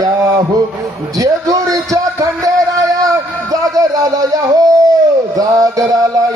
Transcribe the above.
या हो, जेजुरीच्या खंडेराया जागराला या हो, जागराला.